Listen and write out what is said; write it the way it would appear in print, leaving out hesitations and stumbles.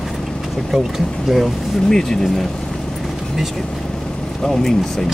It's a cold down. There's a midget in there. Biscuit. I don't mean to say.